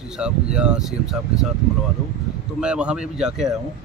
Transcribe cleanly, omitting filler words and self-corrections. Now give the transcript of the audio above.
साहब या सीएम साहब के साथ मिलवा दो, तो मैं वहाँ पे भी जाके आया हूँ।